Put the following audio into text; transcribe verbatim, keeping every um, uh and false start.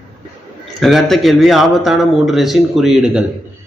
அடுத்த கேள்வி, ஆபத்தான மூன்று ரெசின் குறியீடுகள்.